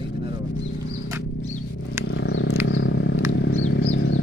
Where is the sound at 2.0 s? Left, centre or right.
Left.